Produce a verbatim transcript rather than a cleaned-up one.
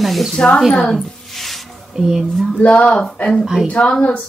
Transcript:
eternal 永遠な love and 愛。 eternal.